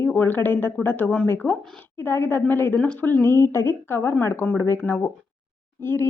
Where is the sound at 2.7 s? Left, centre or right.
Centre; by 4.8 s left.